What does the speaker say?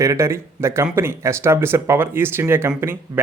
Territory. The company established power East India Company.